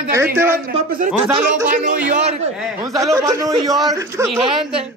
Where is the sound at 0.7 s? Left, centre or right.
Right.